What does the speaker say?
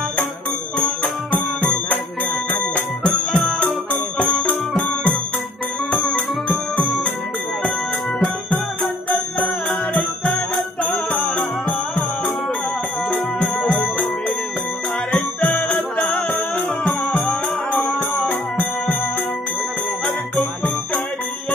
அது.